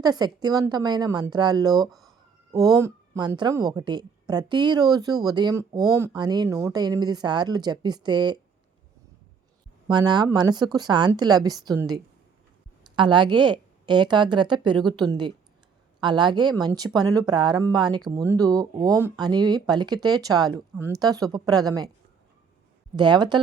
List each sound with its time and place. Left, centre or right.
0.0 s speech: centre
1.9 s speech: centre
2.5 s speech: centre
9.9 s a woman's voice: centre
23.0 s a woman's voice: centre